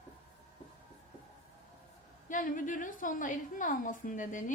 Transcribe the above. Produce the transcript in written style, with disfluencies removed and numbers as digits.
Yani müdürün sonuna Elif'in almasının nedeni.